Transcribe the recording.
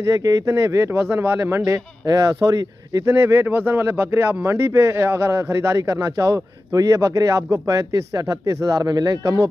कि इतने वेट वज़न वाले मंडे, सॉरी, इतने वेट वज़न वाले बकरे आप मंडी पे अगर ख़रीदारी करना चाहो तो ये बकरे आपको 35 से 38 हज़ार में मिलेंगे। कमो।